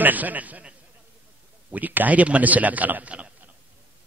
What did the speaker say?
ഒരു കാര്യം മനസ്സിലാക്കണം.